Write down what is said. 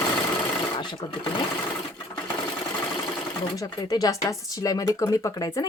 अशा पद्धतीने बघू शकता, इथे जास्त असं शिलाईमध्ये कमी पकडायचं नाही.